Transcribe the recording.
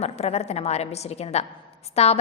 പ്രവർത്തനം ആരംഭിച്ചിരിക്കുന്നത്. സ്ഥാപന.